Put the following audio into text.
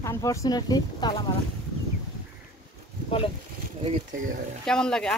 Unfortunately তালা মারা। বলেন কেমন লাগে?